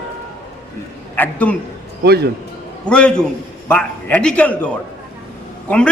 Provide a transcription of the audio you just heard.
একদম প্রয়োজন বা র্যাডিক্যাল দল। কমরেড।